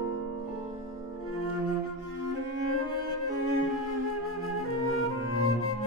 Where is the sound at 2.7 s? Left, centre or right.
Left.